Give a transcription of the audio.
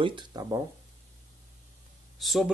Tá bom? Sobrou.